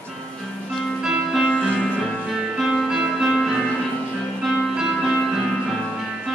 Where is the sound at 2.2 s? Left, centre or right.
Centre.